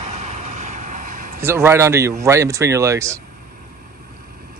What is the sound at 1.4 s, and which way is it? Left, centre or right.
Speech, centre.